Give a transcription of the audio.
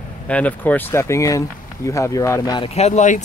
And of course, stepping in, you have your automatic headlights.